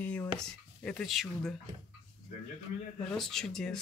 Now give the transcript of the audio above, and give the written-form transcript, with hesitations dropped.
Появилось это чудо. Рост чудес.